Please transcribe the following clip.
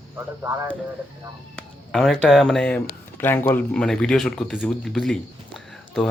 আমরা একটা মানে প্র্যাঙ্ক কল মানে ভিডিও শুট করতেছি, বুঝলি তো?